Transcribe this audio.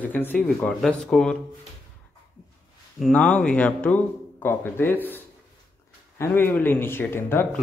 You can see we got the score. Now we have to copy this and we will initiate in the.